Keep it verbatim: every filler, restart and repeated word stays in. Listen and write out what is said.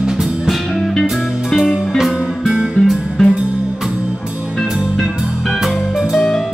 (no speech)